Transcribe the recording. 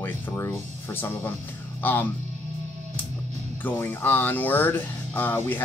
Way through for some of them. Going onward, we